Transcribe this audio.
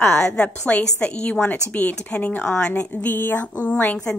the place that you want it to be, depending on the length and